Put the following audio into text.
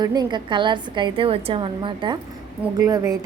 ఇంకా కలర్స్కి అయితే వచ్చామన్నమాట ముగ్గులో వేయటం.